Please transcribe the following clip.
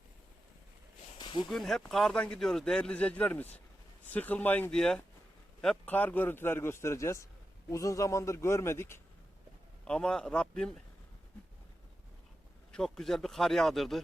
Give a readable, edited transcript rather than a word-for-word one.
Bugün hep kardan gidiyoruz değerli izleyicilerimiz. Sıkılmayın diye hep kar görüntüleri göstereceğiz. Uzun zamandır görmedik. Ama Rabbim çok güzel bir kar yağdırdı.